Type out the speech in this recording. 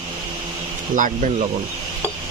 লাগবেন লবণ।